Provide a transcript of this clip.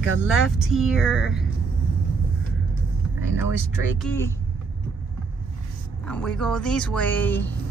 A left here. I know it's tricky. And we go this way.